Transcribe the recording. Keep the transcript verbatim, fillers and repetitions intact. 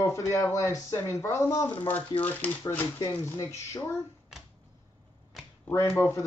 For the Avalanche, Semyon Varlamov, and a marquee rookie for the Kings, Nick Shore. Rainbow for the